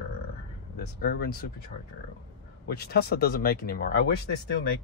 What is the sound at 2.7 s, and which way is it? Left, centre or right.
Speech, left.